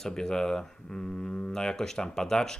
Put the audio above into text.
Sobie na jakoś tam padaczkę.